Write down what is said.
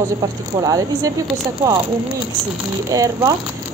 Cose particolari. Ad esempio questa qua, un mix di erba.